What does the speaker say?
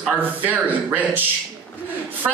Are very rich.